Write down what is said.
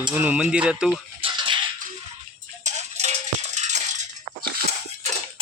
જૂનું મંદિર હતું.